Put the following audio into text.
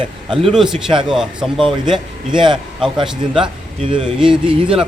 ಅಲ್ಲಿಯೂ ಶಿಕ್ಷೆ ಆಗುವ ಸಂಭವ ಇದೆ. ಇದೇ ಅವಕಾಶದಿಂದ ಇದು ಈ ದಿನ.